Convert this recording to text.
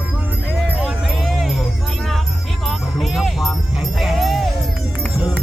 มาดูครับความแข็งแกร่ง เชิง